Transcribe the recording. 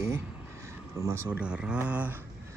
Rumah saudara.